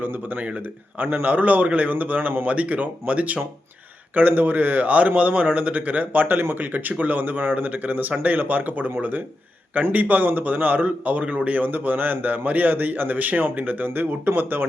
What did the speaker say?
வந்து பார்த்தீங்கன்னா எழுது. அண்ணன் அருள் அவர்களை வந்து பார்த்தீங்கன்னா நம்ம மதிக்கிறோம், மதிச்சோம். கடந்த ஒரு 6 மாதமா நடந்துட்டு இருக்கிற பாட்டாளி மக்கள் கட்சிக்குள்ள வந்து நடந்துட்டு இருக்கிற இந்த சண்டையில பார்க்கப்படும் பொழுது கண்டிப்பாக வந்து பார்த்தீங்கன்னா அருள் அவர்களுடைய வந்து பார்த்தீங்கன்னா இந்த மரியாதை, அந்த விஷயம் அப்படின்றது வந்து ஒட்டுமொத்த.